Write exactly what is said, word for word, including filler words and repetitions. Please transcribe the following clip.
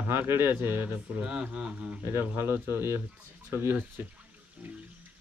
হাঁ কেড়ে আছে এটা পুরো। হ্যাঁ হ্যাঁ হ্যাঁ। এটা ভালো ইয়ে হচ্ছে, ছবি হচ্ছে।